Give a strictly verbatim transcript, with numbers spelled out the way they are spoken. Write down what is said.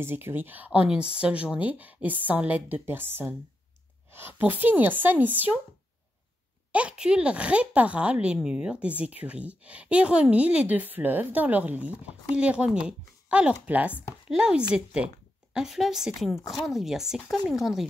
Écuries en une seule journée et sans l'aide de personne. Pour finir sa mission, Hercule répara les murs des écuries et remit les deux fleuves dans leur lit. Il les remit à leur place, là où ils étaient. Un fleuve, c'est une grande rivière, c'est comme une grande rivière.